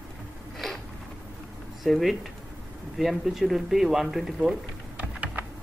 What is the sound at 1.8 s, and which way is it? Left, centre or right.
Speech, centre.